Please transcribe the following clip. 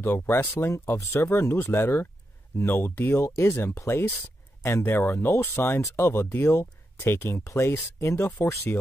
The Wrestling Observer Newsletter, no deal is in place, and there are no signs of a deal taking place in the foreseeable.